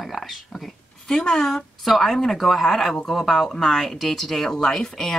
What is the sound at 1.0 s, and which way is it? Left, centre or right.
A woman's voice, centre.